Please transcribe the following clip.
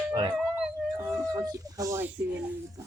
อะไร เขาบอกให้ซื้ออันนี้หรือเปล่า